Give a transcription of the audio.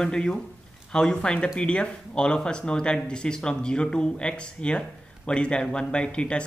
To you how you find the PDF. All of us know that this is from 0 to x here. What is that? 1 by theta.